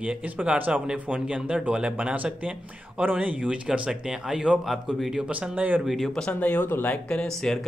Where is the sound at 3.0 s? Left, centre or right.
Right.